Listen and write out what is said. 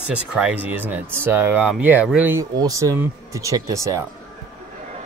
It's just crazy, isn't it? So yeah, really awesome to check this out.